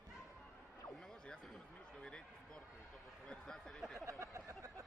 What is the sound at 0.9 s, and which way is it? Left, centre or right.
Speech, centre.